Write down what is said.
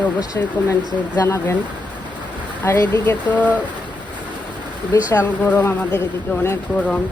অবশ্যই কমেন্টসে জানাবেন। আর এদিকে তো বিশাল গরম, আমাদের এদিকে অনেক গরম।